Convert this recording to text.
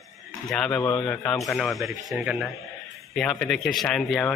जहाँ पे वो काम करना है वेरिफिकेशन करना है। यहाँ पे देखिए साइन दिया हुआ।